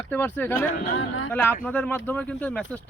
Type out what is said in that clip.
থাকতে পারছে এখানে? তাহলে আপনাদের মাধ্যমে কিন্তু এই মেসেজটা।